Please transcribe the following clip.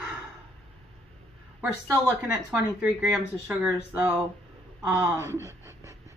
We're still looking at 23 grams of sugars though.